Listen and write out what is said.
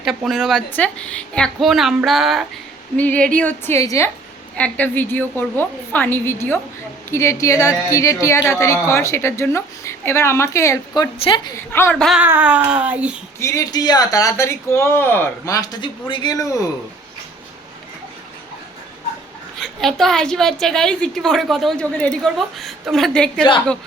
1:15 বাজছে। এখন আমরা রেডি হচ্ছি, এই যে একটা ভিডিও করব, ফানি ভিডিও, কিরে টিয়া তাড়াতাড়ি কর, সেটার জন্য এবার আমাকে হেল্প করছে আমার ভাই। কিরে টিয়া তাড়াতাড়ি কর, মাছটা যে পুড়ে গেল। এত হাসি পাচ্ছে গাইস, একটু পরে কথা বলছি, ওকে রেডি করবো, তোমরা দেখতে থাকো।